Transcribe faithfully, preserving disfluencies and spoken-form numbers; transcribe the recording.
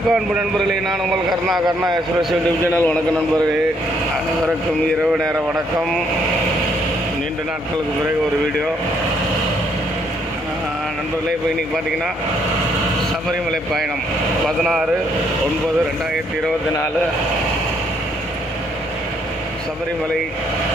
அன்பு நண்பர்களே, நான் உங்கள் Karuna Karuna express YouTube channel. வணக்கம் நண்பர்களே, அனைவருக்கும் இரவு நேர வணக்கம். நீண்ட நாட்களுக்கு பிறகு ஒரு வீடியோ. நண்பர்களே, இப்போ இன்றைக்கி பார்த்தீங்கன்னா சபரிமலை பயணம் பதினாறு ஒன்பது ரெண்டாயிரத்தி இருபத்தி நாலு சபரிமலை.